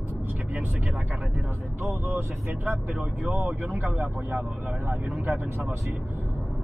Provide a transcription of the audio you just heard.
Pues que piense que la carretera es de todos, etcétera, pero yo nunca lo he apoyado, la verdad, yo nunca he pensado así.